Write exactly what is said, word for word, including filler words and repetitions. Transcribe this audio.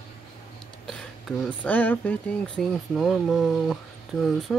'Cause everything seems normal.